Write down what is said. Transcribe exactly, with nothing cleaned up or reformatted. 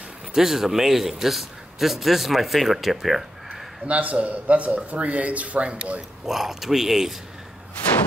This is amazing. This this this is my fingertip here. And that's a that's a three eighths frame blade. Wow, three eighths.